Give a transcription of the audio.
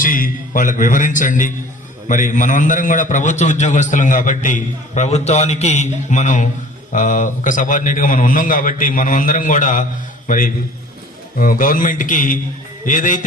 వాళ్ళకు వివరించండి. మరి మనమందరం కూడా ప్రభుత్వ ఉద్యోగస్తులం కాబట్టి ప్రభుత్వానికి మనం ఒక సబార్డినేట్ గా మనం ఉన్నాం కాబట్టి మనం అందరం కూడా మరి గవర్నమెంట్కి ఏదైతే